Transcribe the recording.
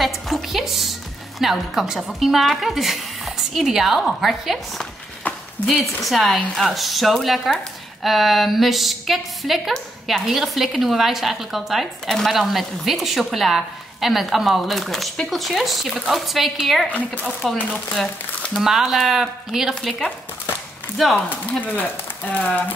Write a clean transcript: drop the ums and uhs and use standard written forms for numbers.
Vetkoekjes. Nou, die kan ik zelf ook niet maken. Dus dat is ideaal. Hartjes. Dit zijn zo lekker. Musketvlikken. Ja, herenvlikken noemen wij ze eigenlijk altijd. Maar dan met witte chocola en met allemaal leuke spikkeltjes. Die heb ik ook twee keer. En ik heb ook gewoon nog de normale herenvlikken. Dan hebben we...